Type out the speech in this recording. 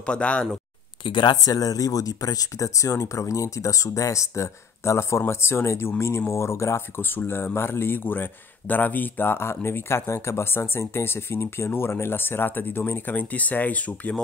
Padano, che grazie all'arrivo di precipitazioni provenienti da sud-est, dalla formazione di un minimo orografico sul Mar Ligure, darà vita a nevicate anche abbastanza intense fino in pianura nella serata di domenica 26 su Piemonte.